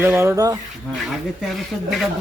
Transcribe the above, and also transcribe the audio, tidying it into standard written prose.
12টা। হ্যাঁ, আগে 13-14টা।